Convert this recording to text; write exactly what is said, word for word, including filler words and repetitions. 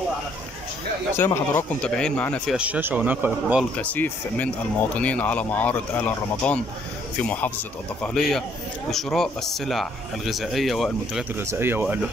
زي ما حضراتكم تابعين معنا في الشاشة، هناك إقبال كثيف من المواطنين على معارض أهلا رمضان في محافظة الدقهلية لشراء السلع الغذائية والمنتجات الغذائية.